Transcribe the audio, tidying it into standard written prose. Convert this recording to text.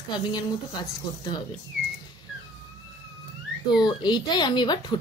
স্ক্রাবিংয়ের মতো কাজ করতে হবে। তো এইটাই আমি এবার ঠোঁটে।